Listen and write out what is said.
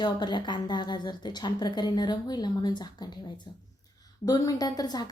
वापरल्या कांदा, गाजर, ते छान प्रकारे नरम होईल ना म्हणून झाकण ठेवायचं. 2 मिनिटांनंतर झाकण.